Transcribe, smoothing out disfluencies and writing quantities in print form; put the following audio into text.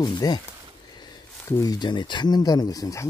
쉬운데 그 이전에 찾는다는 것은.